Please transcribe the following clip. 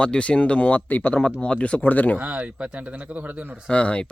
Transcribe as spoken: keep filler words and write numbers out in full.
ಮೂವತ್ತು ದಿವ್ಸದಿಂದ ಮೂವತ್ತು ಇಪ್ಪತ್ತೊಂಬತ್ತು ಮೂವತ್ತು ದಿವ್ಸಕ್ಕೆ ಹೊಡೆದ್ರಿ ನೀವು? ಹಾ, ಇಪ್ಪತ್ತೆಂಟು ದಿನಕ್ಕದು ಹೊಡೆದಿವಿ ನೋಡ್ರಿ. ಹಾಂ ಹಾಂ.